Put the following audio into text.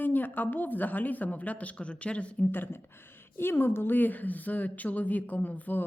Або взагалі замовляти, ж кажу, через інтернет. І ми були з чоловіком в